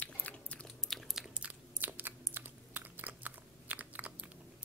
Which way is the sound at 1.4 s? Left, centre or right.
Centre.